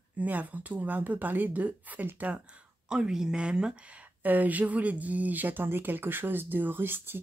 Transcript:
Mais avant tout, on va un peu parler de Feltain en lui-même. Je vous l'ai dit, j'attendais quelque chose de rustique.